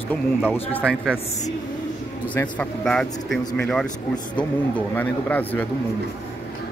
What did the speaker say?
Do mundo. A USP está entre as 200 faculdades que tem os melhores cursos do mundo, não é nem do Brasil, é do mundo.